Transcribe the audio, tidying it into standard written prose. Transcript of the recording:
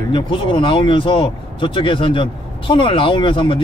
이제 고속으로 나오면서 저쪽에서 이제 터널 나오면서 한번.